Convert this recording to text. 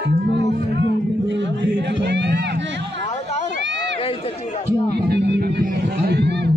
क्या।